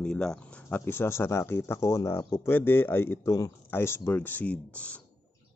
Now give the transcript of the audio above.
Manila. At isa sa nakita ko na pupwede ay itong iceberg seeds.